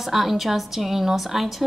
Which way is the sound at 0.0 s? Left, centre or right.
Centre.